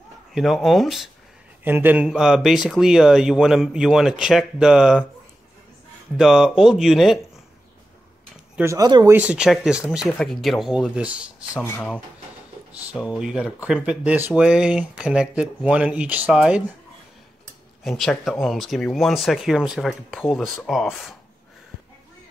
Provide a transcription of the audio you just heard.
You know, ohms. And then basically you wanna check the old unit. There's other ways to check this. Let me see if I can get a hold of this somehow. So you got to crimp it this way, connect it one on each side, and check the ohms. Give me 1 sec here. Let me see if I can pull this off.